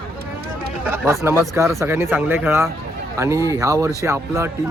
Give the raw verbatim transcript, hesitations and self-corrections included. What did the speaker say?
बस, नमस्कार. सगळ्यांनी चांगले खेळा आणि ह्या वर्षी आपला टीम.